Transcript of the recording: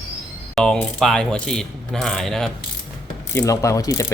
รองปลายหัวฉีดมันหายนะครับ จิ้มรองปลายหัวฉีดจะ